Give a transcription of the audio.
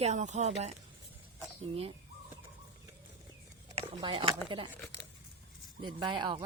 แก้วมาครอบไว้ อย่างเงี้ย เอาใบออกไปก็ได้ เด็ดใบออก